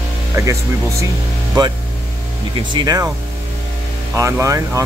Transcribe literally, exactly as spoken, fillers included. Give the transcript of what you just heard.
I guess we will see. But you can see now, online, on.